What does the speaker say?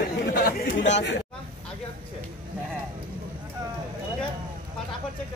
आगे पीछे। फटाफट चेक।